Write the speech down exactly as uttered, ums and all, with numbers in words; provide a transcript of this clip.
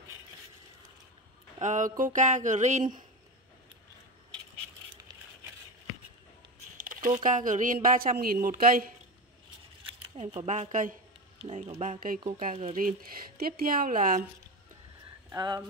Uh, Coca Green. Coca Green ba trăm nghìn một cây. Em có ba cây. Đây có ba cây Coca Green. Tiếp theo là uh,